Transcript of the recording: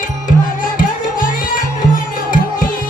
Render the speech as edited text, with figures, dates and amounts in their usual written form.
माझ्या घडोघडी आठवण होती.